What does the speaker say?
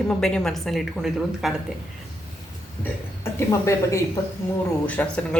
ಅತ್ತಿಮಬ್ಬೆನೇ ಮನಸ್ಸಿನಲ್ಲಿ ಇಟ್ಕೊಂಡಿದ್ರು ಅಂತ ಕಾಣುತ್ತೆ. ಅತ್ತಿಮಬ್ಬೆ ಬಗ್ಗೆ 23 ಶಾಸನಗಳು.